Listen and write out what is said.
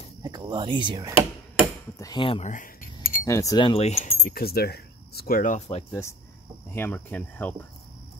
Heck, a lot easier with the hammer. And incidentally, because they're squared off like this, the hammer can help.